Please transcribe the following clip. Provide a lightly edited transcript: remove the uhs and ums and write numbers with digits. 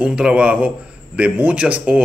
Un trabajo de muchas horas.